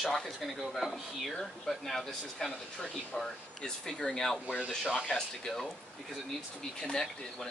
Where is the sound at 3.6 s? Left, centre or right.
Centre.